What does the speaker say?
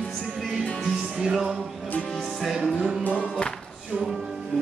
C'était Disneyland de discernement.